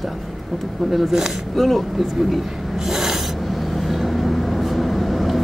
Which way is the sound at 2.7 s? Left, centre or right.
Centre.